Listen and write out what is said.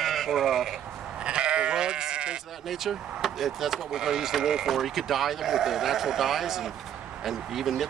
For rugs, things of that nature. That's what we're going to use the wool for. You could dye them with the natural dyes and even knit.